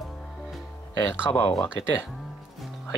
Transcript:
カバーを開けて、はい。